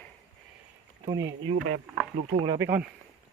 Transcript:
ตัวนี้อยู่แบบลูกทุ่งแล้วไปก่อน